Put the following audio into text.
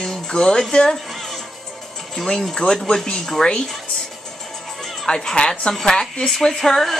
Good. Doing good would be great. I've had some practice with her.